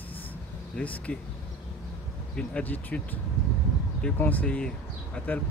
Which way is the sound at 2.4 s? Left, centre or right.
Centre.